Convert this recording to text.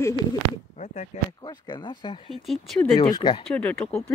Вот такая кошка наша. Иди чудо такое, чудо такое.